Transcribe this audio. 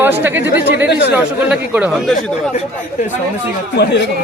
রসটাকে যদি চেটে দিস রসগোল্লা কি করে হবে?